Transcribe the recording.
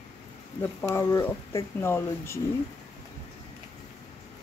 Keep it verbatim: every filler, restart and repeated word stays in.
The power of technology.